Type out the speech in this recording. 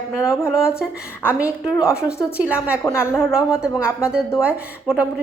আপনারাও ভালো আছেন। আমি একটু অসুস্থ ছিলাম, এখন আল্লাহর রহমত এবং আপনাদের দোয়ায় মোটামুটি।